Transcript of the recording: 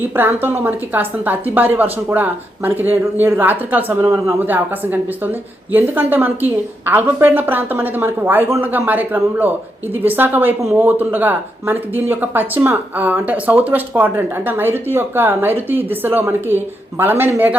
ఈ ప్రాంతంలో మనకి కాస్తంత అతి భారీ వర్షం కూడా మనకి నేడు రాత్రికాల సమయంలో మనకు నమోదే అవకాశం కనిపిస్తుంది. ఎందుకంటే మనకి అల్పపీడన ప్రాంతం అనేది మనకి వాయుగుండంగా మారే క్రమంలో ఇది విశాఖ వైపు మూవ్ అవుతుండగా మనకి దీని యొక్క పశ్చిమ అంటే south west quadrant అంటే నైరుతి దిశలో మనకి బలమైన మేఘాలు.